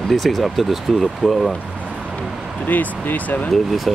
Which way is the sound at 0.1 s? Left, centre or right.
Centre.